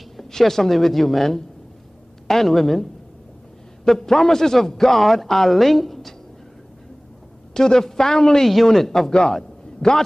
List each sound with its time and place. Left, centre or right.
0.2 s a man's voice: centre
7.5 s a woman's voice: centre